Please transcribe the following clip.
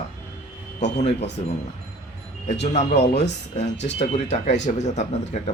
কখনোই পসিবল না। এর জন্য আমরা অলওয়েজ চেষ্টা করি টাকা হিসেবে যাতে আপনাদেরকে একটা